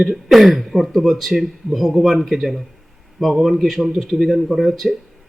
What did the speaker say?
কর্তব্য হচ্ছে ভগবানকে জানা, ভগবানকে সন্তুষ্টি বিধান করা হচ্ছে।